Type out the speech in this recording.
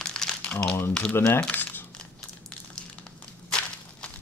On to the next.